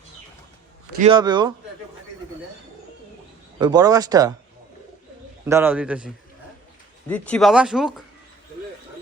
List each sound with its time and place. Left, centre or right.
0.9 s speech: centre
3.6 s speech: centre
5.5 s speech: centre
7.1 s speech: centre